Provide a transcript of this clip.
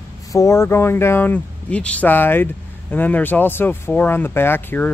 Four going down each side, and then there's also four on the back here.